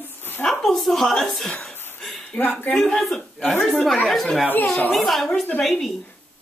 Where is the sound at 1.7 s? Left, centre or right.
Left.